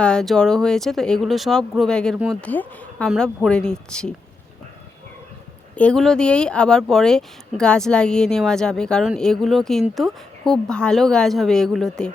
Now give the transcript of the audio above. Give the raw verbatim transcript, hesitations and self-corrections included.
জড়ো হয়েছে। তো এগুলো সব গ্রো ব্যাগের মধ্যে আমরা ভরে নিচ্ছি। এগুলো দিয়েই আবার পরে গাছ লাগিয়ে নেওয়া যাবে, কারণ এগুলো কিন্তু খুব ভালো গাছ হবে এগুলোতে।